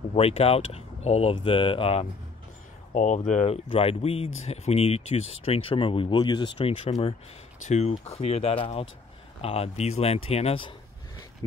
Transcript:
Rake out all of the dried weeds. If we need to use a string trimmer, we will use a string trimmer to clear that out. These lantanas,